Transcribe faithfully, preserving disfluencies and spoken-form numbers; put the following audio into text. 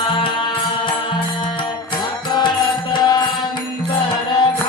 नकळत अंतर.